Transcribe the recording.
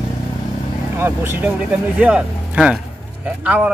আমার বসিটা উড়ে লইছি আর হ্যাঁ। আবার।